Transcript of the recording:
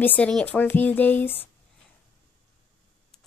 Be sitting it for a few days.